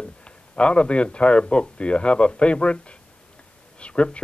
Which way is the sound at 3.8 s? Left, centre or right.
Left.